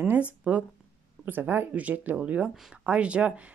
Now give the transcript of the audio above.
Bu sefer ücretli oluyor. Ayrıca